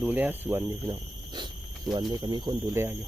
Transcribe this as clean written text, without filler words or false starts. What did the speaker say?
ดูแลสวนอยู่พี่น้อง สวนนี่ก็มีคนดูแลอยู่